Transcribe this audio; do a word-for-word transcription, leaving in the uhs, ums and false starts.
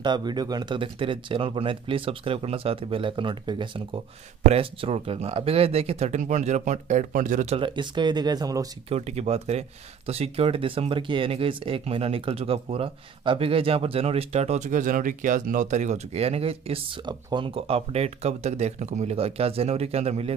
आप वीडियो को एंड तक देखते रहे। चैनल पर नहीं तो प्लीज़ सब्सक्राइब करना, साथ ही bell icon notification को प्रेस जरूर करना। अभी गाइस देखिए thirteen point zero point eight point zero चल रहा है। इसका यदि गाइस हम लोग सिक्योरिटी की बात करें तो सिक्योरिटी दिसंबर की, यानी गाइस एक महीना निकल चुका पूरा। अभी गाइस यहाँ पर जनवरी स्टार्ट हो चुकी है, जनवरी की आज नौ तारीख हो चुकी है। यानी गाइस इस फोन को अपडेट कब तक देखने को मिलेगा, क्या जनवरी के अंदर मिलेगा?